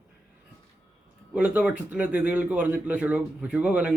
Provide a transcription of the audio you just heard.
വെളുത്ത പക്ഷത്തിലെ തിഥികൾക്ക് പറഞ്ഞിട്ടുള്ള ശുഭഫലങ്ങൾ.